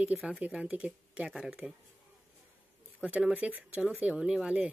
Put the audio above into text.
कि फ्रांस की क्रांति के क्या कारण थे। क्वेश्चन नंबर 6, चनों से होने वाले।